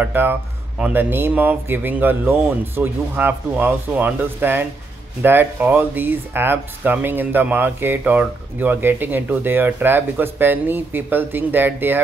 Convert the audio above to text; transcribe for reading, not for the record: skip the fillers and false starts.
Data on the name of giving a loan. So you have to also understand that all these apps coming in the market, or you are getting into their trap, because many people think that they have